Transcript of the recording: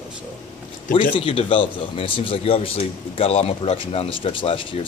So. What do you think you've developed, though? I mean, it seems like you obviously got a lot more production down the stretch last year. It